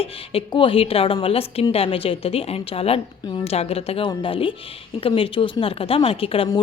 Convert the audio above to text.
ఎక్కువ హీట్ రావడం వల్ల స్కిన్ డ్యామేజ్ అవుతుంది అండ్ చాలా జాగ్రత్తగా ఉండాలి. ఇంకా మీరు చూస్తున్నారు కదా, మనకి ఇక్కడ.